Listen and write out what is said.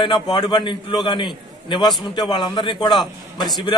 అయినా పాడుబండి ఇంట్లో గాని నివాసం ఉంటే వాళ్ళందరినీ కూడా మరి శిబిరాలు.